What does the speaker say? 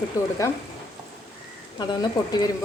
ഇട്ട് കൊടുക്കാം. അതൊന്ന് പൊട്ടി വരുമ്പോൾ.